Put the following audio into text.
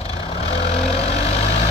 (no speech)